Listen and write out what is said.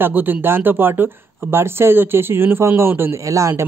తగ్గుతుంది. దాంతోపాటు bird size వచ్చేసి యూనిఫామ్గా ఉంటుంది. ఎలా అంటే.